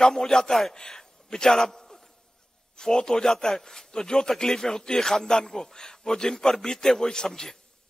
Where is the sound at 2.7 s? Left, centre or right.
Centre.